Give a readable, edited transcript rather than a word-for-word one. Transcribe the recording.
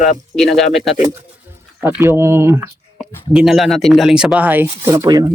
Ginagamit natin. At yung ginala natin galing sa bahay, ito na po yun.